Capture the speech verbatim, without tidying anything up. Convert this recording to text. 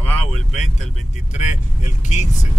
El veinte, el veintitrés, el quince.